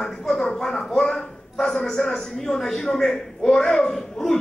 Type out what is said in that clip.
Σημαντικότερο πάνω απ' όλα, φτάσαμε σε ένα σημείο να γίνουμε ωραίος.